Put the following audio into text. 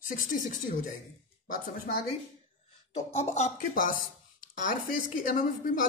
60 60 हो जाएगी। बात समझ में आ गई? तो अब आपके पास आर फेज की एमएमएफ भी।